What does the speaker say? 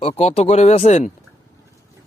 কত করে বেচেন?